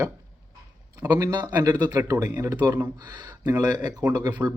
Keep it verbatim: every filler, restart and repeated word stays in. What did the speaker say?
അപ്പം പിന്നെ എന്റെ അടുത്ത് ത്രെട്ട് തുടങ്ങി. എന്റെ അടുത്ത് പറഞ്ഞു, നിങ്ങളെ അക്കൗണ്ടൊക്കെ ഫുൾ.